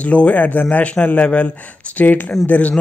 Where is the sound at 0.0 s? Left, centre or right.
Left.